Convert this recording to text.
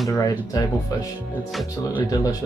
Underrated table fish. It's absolutely delicious.